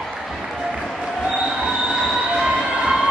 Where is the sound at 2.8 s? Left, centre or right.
Centre.